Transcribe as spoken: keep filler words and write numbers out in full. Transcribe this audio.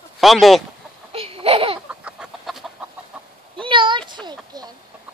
Fumble. No chicken.